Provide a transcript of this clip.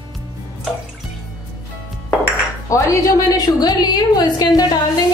और ये जो मैंने शुगर ली है वो इसके अंदर डाल देंगे।